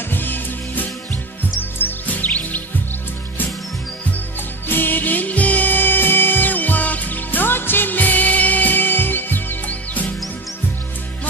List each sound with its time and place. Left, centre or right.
0.1 s music: left
1.6 s music: left
4.6 s music: left